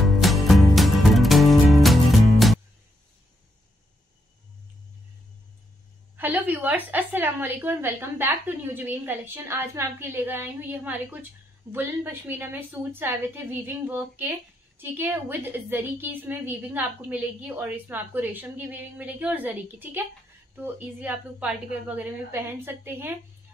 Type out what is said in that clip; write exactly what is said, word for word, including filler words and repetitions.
Hello viewers, अस्सलाम वालेकुम and welcome back to New Jabeen Collection. आज मैं आपके लिए लेकर आई हूँ ये हमारे कुछ वुलन पश्मीना में सूट्स आए हुए थे वीविंग वर्क के, ठीक है, विद जरी की इसमें वीविंग आपको मिलेगी और इसमें आपको रेशम की वीविंग मिलेगी और जरी की, ठीक है। तो इजीली आप लोग पार्टी वेयर वगैरह में पहन सकते हैं।